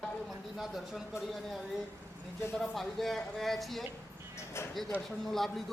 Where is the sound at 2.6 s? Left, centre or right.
Centre.